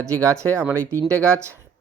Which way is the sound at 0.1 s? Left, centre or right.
Right.